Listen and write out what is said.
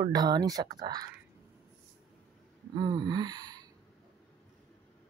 ढा नहीं सकता।